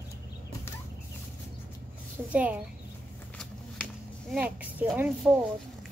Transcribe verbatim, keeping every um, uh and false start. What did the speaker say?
So there. Next, you unfold.